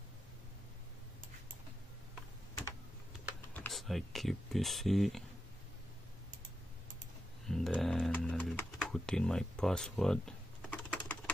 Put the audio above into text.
SIQPC, and then I'll put in my password.